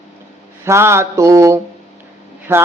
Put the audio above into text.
সাতো।